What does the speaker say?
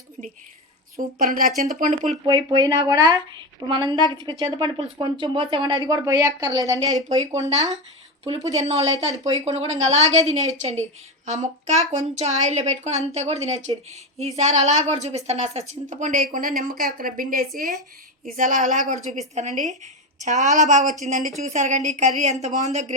Super ఉంటుంది. ఆ చింతపండు పులుపు పోయినా కూడా ఇప్పుడు మనం ఇందాక చింతపండు పులుసు కొంచెం పోసామండి, అది కూడా పోయక్కర్లేదండి. అది పోయకుండా పులుపు తిన్న వాళ్ళు అయితే అది పోయకుండా కూడా ఇంకా అలాగే తినేయచ్చండి. ఆ ముక్క కొంచెం ఆయిల్లో పెట్టుకొని అంతే కూడా తినేయచ్చు. ఈసారి అలా కూడా చూపిస్తాను. అసలు చింతపండు వేయకుండా నిమ్మకాయ ఒక్క పిండేసి ఈసారి అలా కూడా చూపిస్తానండి. చాలా బాగా వచ్చిందండి. చూసారు కండి కర్రీ ఎంత బాగుందో.